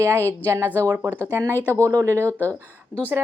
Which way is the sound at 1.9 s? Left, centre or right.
Right.